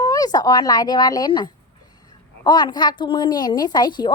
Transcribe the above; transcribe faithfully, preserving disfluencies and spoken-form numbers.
ยสะออนหลายเดว่าเล่นน่ะ อ่อนคักทุกมื้อนี่นิสัยขี้